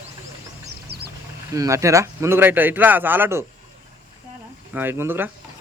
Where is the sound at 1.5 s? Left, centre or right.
Centre.